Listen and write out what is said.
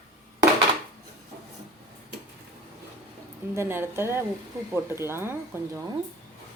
இந்த நேரத்தில் உப்பு போட்டுக்கலாம் கொஞ்சம்.